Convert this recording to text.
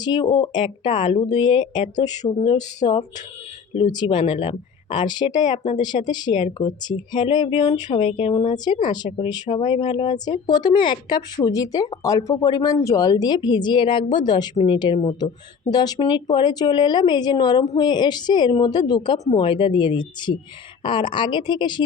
ও একটা আলু দিয়ে এত সুন্দর সফট লুচি বানালাম, আর সেটাই আপনাদের সাথে শেয়ার করছি। হ্যালো এভরিওয়ান, সবাই কেমন আছেন? আশা করি সবাই ভালো আছেন। প্রথমে 1 কাপ সুজিতে অল্প পরিমাণ জল দিয়ে ভিজিয়ে রাখবো 10 মিনিটের মতো। 10 মিনিট পরে চলে এলাম, এই যে নরম হয়ে এসছে, এর মধ্যে 2 কাপ ময়দা দিয়ে দিচ্ছি। আর আগে থেকে।